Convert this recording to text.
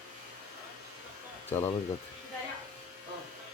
잘하는 것 같아.